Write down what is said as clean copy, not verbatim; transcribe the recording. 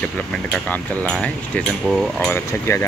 Development का काम चल रहा है, स्टेशन को और अच्छा किया जा।